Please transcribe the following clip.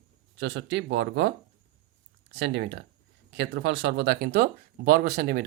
64 বর্গ সেন্টিমিটার। ক্ষেত্রফল সর্বদা কিন্তু বর্গ সেন্টিমিটার।